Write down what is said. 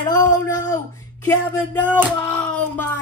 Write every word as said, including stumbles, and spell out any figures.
Oh no! Kevin, no! Oh my.